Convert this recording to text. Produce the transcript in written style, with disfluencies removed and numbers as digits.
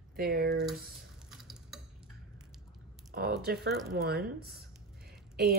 There's all different ones.